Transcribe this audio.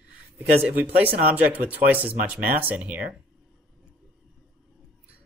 Because if we place an object with twice as much mass in here,